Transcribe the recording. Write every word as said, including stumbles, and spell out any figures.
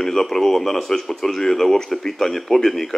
I zapravo ovo vam danas već potvrđuje da uopšte pitanje pobjednika.